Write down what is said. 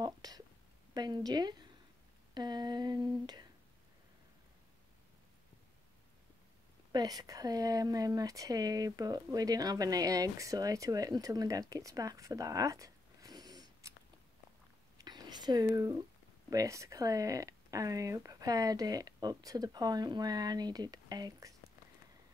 Benji, and basically I made my tea, but we didn't have any eggs, so I had to wait until my dad gets back for that. So basically I prepared it up to the point where I needed eggs.